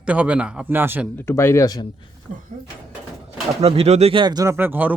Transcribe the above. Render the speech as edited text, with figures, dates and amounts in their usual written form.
হবে না, আপনি আসেন, একটু বাইরে আসেন। আপনার ভিডিও দেখে একজন আপনার ঘর।